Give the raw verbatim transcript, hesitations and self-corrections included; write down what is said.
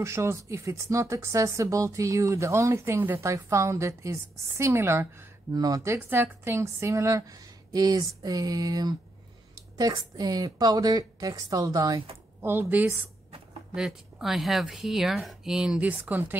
Shows if it's not accessible to you. The only thing that I found that is similar, not the exact thing, similar, is a text a powder textile dye. All this that I have here in this container.